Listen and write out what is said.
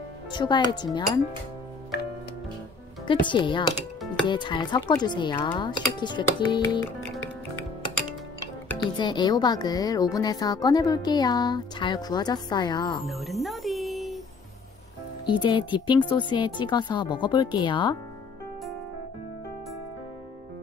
추가해주면 끝이에요. 이제 잘 섞어주세요. Shake it shake it. 이제 애호박을 오븐에서 꺼내볼게요. 잘 구워졌어요. 노릇노릇. 이제 디핑 소스에 찍어서 먹어볼게요.